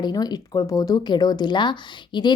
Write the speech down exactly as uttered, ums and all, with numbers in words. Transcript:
ಇಟ್ಕೊಳ್ಬೋದು, ಕೆಡೋದಿಲ್ಲ. ಇದೇ.